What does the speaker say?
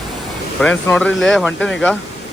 Friends ನೋಡ್ರಿ, ಇಲ್ಲಿ ಹೊಂಟೇನೀಗ.